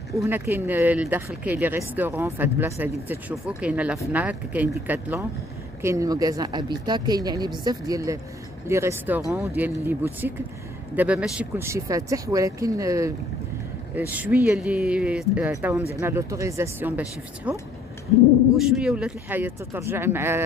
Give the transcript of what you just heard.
وهنا كاين الداخل كاين les restaurants في هاد البلاصة هادي اللي تتشوفوا، كاينه la Fnac، كاين Decathlon، كاين ال magasin Habitat، كاين يعني بزاف ديال les restaurants ديال les boutiques. دابا ماشي كلشي فاتح، ولكن شوية اللي عطاوهم زعما l'autorisation باش يفتحوا، وشوية ولات الحياة تترجع مع.